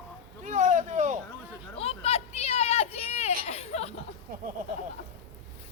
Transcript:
뛰어야 돼요. 오빠 뛰어야지.